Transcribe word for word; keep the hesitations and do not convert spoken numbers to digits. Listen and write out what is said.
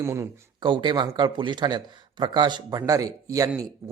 म्हणून कवठे महांकाळ पोलीस ठाण्यात प्रकाश भंडारे यांनी.